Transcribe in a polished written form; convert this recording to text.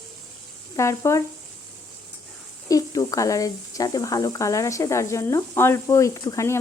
তারপর একটু কালারের, যাতে ভালো কালার আসে তার জন্য অল্প একটুখানি।